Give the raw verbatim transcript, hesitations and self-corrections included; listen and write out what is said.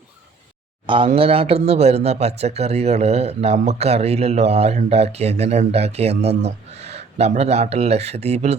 അങ്ങനാട്ടിൽ നിന്ന് വരുന്ന പച്ചക്കറികൾ നമുക്കറിയില്ലല്ലോ ആരുണ്ടാക്കി എങ്ങനെ ഉണ്ടാക്കി എന്നൊന്നും. നമ്മുടെ നാട്ടിൽ ലക്ഷദ്വീപിൽ.